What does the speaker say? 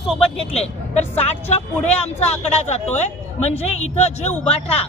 सोबत घेतले तर 60च्या पुढे आमचा आकडा जातोय. म्हणजे इथं जे उबाठा.